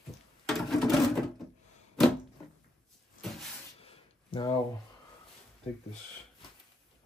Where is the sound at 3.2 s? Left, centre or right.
Left.